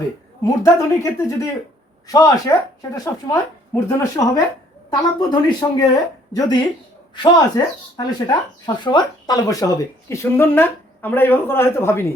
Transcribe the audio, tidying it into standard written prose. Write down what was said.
মূর্ধা ধ্বনির ক্ষেত্রে যদি স আসে সেটা সবসময় মূর্ধন্যস্য হবে। তালব্য ধ্বনির সঙ্গে যদি স আসে তাহলে সেটা সবসময় তালব্য স হবে। কি সুন্দর না? আমরা এইভাবে করা হয়তো ভাবিনি।